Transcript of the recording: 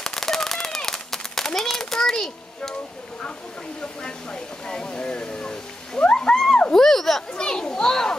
2 minutes! A minute and 30. I'll go find you a flashlight, okay? There it is. Woohoo! Woo! This ain't long.